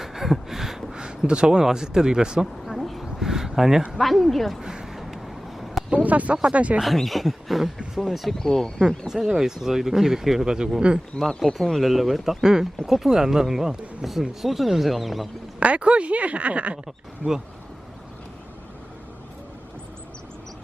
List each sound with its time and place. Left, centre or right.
0.0 s a sound: centre
0.9 s speech: centre
2.6 s a sound: centre
3.9 s speech: centre
4.6 s a sound: centre
5.9 s speech: right
6.8 s speech: centre
8.4 s speech: centre
9.2 s speech: centre
11.3 s speech: centre
11.5 s speech: centre
15.6 s speech: right